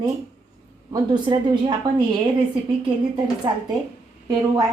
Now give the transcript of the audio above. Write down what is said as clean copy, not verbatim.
मग दुसऱ्या दिवशी आपण हे रेसिपी केली तरी चालते. पेरू वाया.